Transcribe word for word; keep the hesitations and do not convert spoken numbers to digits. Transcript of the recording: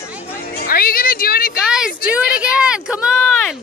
Are you gonna do anything? Guys, do it again. Come on.